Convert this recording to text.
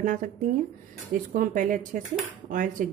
बना सकती हैं। तो इसको हम पहले अच्छे से ऑयल से।